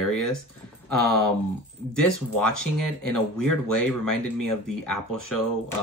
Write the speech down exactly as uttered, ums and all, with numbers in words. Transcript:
Hilarious. Um, this watching it in a weird way reminded me of the Apple show.